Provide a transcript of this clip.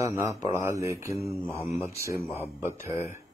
ना पढ़ा लेकिन मोहम्मद से मोहब्बत है।